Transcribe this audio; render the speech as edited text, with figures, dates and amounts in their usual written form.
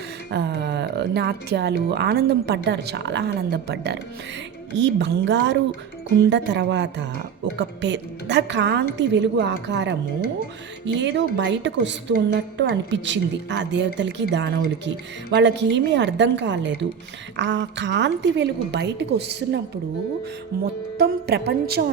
నాట్యాలు, ఆనందం పడ్డారు, చాలా ఆనందం పడ్డారు. ఈ బంగారు కుండ తర్వాత ఒక పెద్ద కాంతి వెలుగు ఆకారము ఏదో బయటకు వస్తున్నట్టు అనిపించింది ఆ దేవతలకి దానవులకి. వాళ్ళకి ఏమీ అర్థం కాలేదు. ఆ కాంతి వెలుగు బయటకు వస్తున్నప్పుడు మొత్తం ప్రపంచం.